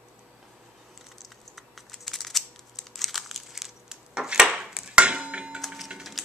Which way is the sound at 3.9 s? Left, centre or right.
Centre.